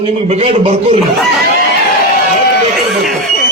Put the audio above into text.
ನಿಮಗೆ ಬೇಕಾದ್ರೆ ಬರ್ಕೋರಿ ನೀವು. ಬೇಕಾದ್ರೆ ಬರ್ಕೋರಿ.